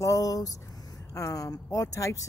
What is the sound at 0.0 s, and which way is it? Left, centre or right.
Speech, left.